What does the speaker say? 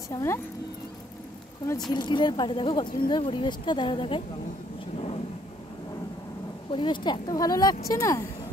আমরা কোনো ঝিল টিলের পাড়ে, দেখো কত সুন্দর পরিবেশটা, দাঁড়া দেখাই পরিবেশটা এত ভালো লাগছে না।